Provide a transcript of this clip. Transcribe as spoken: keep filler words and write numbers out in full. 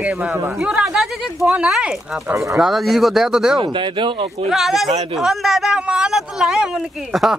यो राधा जी जी phone है। राधा जी को दे तो दो। दे दो और कोई राधा जी फोन दे दे, अमानत लाए हम उनकी।